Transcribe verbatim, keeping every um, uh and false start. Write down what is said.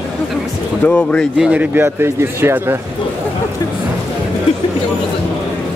Добрый день, ребята и девчата.